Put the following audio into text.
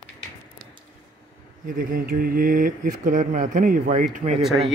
ये देखें जो ये इस कलर में आते हैं ना, ये वाइट में। अच्छा।